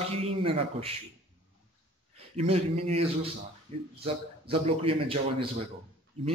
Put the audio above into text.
I inne na Kościół. I my w imieniu Jezusa zablokujemy działanie złego.